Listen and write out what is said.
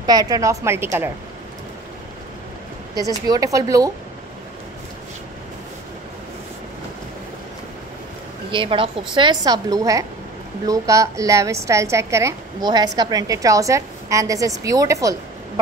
Pattern of multi colour. This is beautiful blue. ये बड़ा खूबसूरत सा ब्लू है। ब्लू का lavish style check करें, वो है इसका printed trouser and this is beautiful.